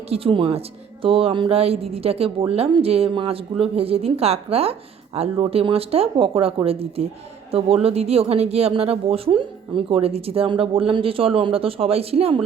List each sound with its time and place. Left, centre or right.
0.1 s speech: centre